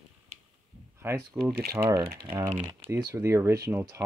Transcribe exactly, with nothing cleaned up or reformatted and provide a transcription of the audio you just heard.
High school guitar. Um, these were the original